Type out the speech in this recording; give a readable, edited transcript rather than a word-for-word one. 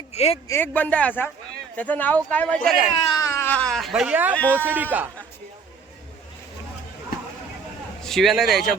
एक एक बंद आहे असा, त्याचं नाव काय माहिती आहे काय? भैया भोसडी का. शिव्या नाही द्यायच्या.